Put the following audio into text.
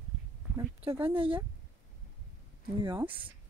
Ça va, Naya? Nuance.